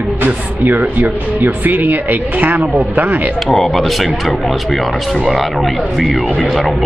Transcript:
You're feeding it a cannibal diet. Well, by the same token, let's be honest too, and I don't eat veal because I don't